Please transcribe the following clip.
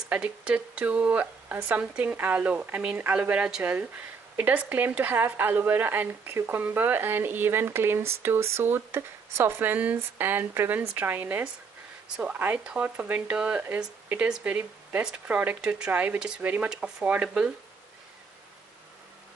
Addicted to something aloe, I mean aloe vera gel. It does claim to have aloe vera and cucumber, and even claims to soothe, softens and prevents dryness. So I thought for winter it is very best product to try, which is very much affordable.